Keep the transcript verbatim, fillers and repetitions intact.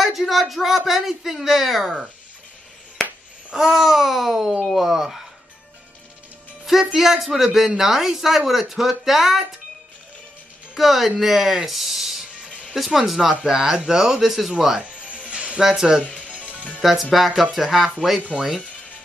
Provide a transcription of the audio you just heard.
Why'd you not drop anything there? Oh. fifty X would have been nice. I would have took that. Goodness. This one's not bad, though. This is what? That's a... That's back up to halfway point.